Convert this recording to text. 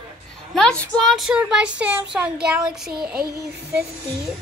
Not sponsored by Samsung Galaxy A50.